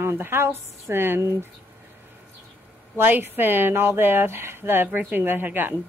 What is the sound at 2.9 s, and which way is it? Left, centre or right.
Speech, right.